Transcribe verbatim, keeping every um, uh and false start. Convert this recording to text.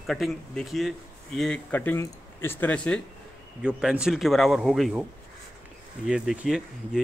Cutting देखिए, ये cutting इस तरह से जो पेंसिल के बराबर हो गई हो, ये देखिए ये।